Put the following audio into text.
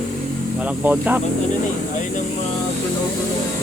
Walang contact. Ano na eh, ayaw nang mag-turnover ng.